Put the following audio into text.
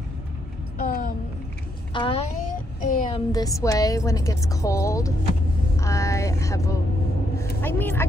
I am this way when it gets cold. I